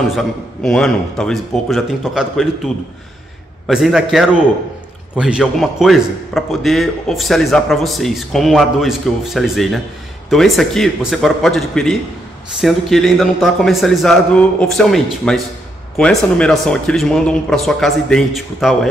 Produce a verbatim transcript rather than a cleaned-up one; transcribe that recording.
Um ano, talvez e pouco, eu já tenho tocado com ele tudo. Mas ainda quero corrigir alguma coisa para poder oficializar para vocês, como o A dois que eu oficializei, né? Então esse aqui você agora pode adquirir, sendo que ele ainda não está comercializado oficialmente, mas com essa numeração aqui eles mandam para sua casa idêntico, tá? O